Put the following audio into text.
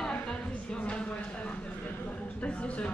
Tai siis jos on.